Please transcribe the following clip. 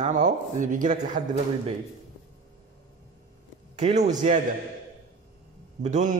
اهو اللي بيجي لك لحد باب البيت، كيلو وزيادة بدون.